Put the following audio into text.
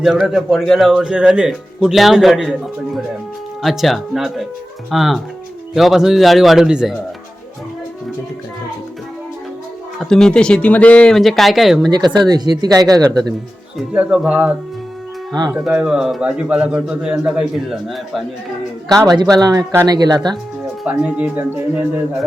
जेवढ्या त्या पोरग्याला वर्ष झाले. कुठल्या? तेवढी दाढी झाली पलीकडे आहे. नात आहे. हां, तेव्हापासून ती दाढी वाढवलीच आहे. तुम्ही इथे शेतीमध्ये म्हणजे काय काय, म्हणजे कसं शेती काय काय करता तुम्ही? शेती आता भात. आता काय भाजीपाला करतो, तर यंदा काही केलेला नाही पाण्याचे. का भाजीपाला का नाही केला आता? ते पाण्याची त्यांचा येण्या.